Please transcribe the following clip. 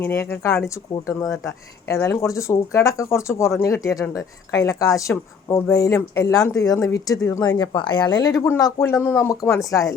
ഇങ്ങനെയൊക്കെ കാണിച്ച് കൂട്ടുന്നത് കേട്ടോ. ഏതായാലും കുറച്ച് സൂക്കേടൊക്കെ കുറച്ച് കുറഞ്ഞ് കിട്ടിയിട്ടുണ്ട്. കയ്യിലെ കാശും മൊബൈലും എല്ലാം തീർന്ന് വിറ്റ് തീർന്നു കഴിഞ്ഞപ്പോൾ അയാളേലൊരു പുണ്ണാക്കൂല്ലെന്ന് നമുക്ക് മനസ്സിലായല്ലോ.